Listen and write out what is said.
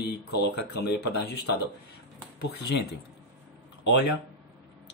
Coloca a câmera pra dar uma ajustada. Porque, gente, olha.